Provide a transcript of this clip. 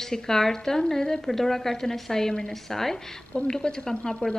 Si kartën edhe përdora kartën e saj, emrin e saj, po më duket se kam hapur dhe.